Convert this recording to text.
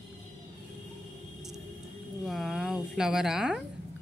Wow, ఫ్లవరా?